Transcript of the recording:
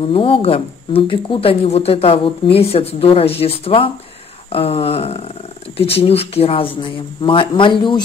Много, но пекут они вот это вот месяц до Рождества, печенюшки разные, малюсенькие.